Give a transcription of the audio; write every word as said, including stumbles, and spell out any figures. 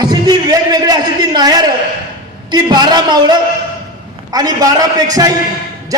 अशी ती वेगवेगळी अशी ती नायार, ती बारा मावळं आणि बारापेक्षाही.